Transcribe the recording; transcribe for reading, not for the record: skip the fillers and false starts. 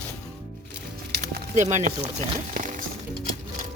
ഇത് മണ്ണിട്ട് കൊടുക്കുകയാണ്.